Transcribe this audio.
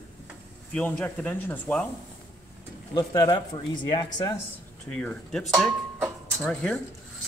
Fuel injected engine as well. Lift that up for easy access to your dipstick right here.